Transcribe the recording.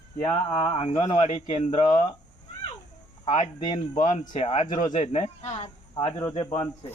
ત્યાં આ આંગણવાડી કેન્દ્ર આજ દિન બંધ છે. આજ રોજે જ ને? આજ રોજે બંધ છે.